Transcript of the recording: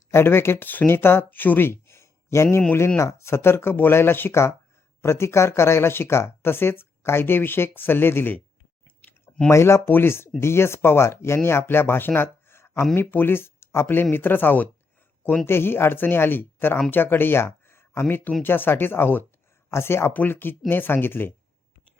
Advocate Sunita चुरी यांनी मुलींना सतर्क बोलायला शिका, प्रतिकार करायला शिका तसेच कायदेविषयक सल्ले दिले. महिला police DS Pawar यांनी आपल्या भाषणात आम्ही पोलीस आपले मित्रच आहोत, कोणतेही अडचणी आली तर आमच्याकडे या, आम्ही तुमच्यासाठीच आहोत, असे आपुलकीने सांगितले.